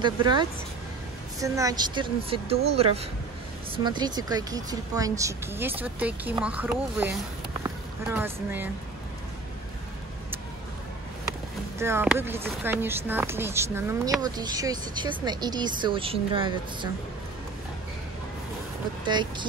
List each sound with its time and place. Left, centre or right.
0.0 s speech: centre
11.8 s speech: centre
19.0 s speech: centre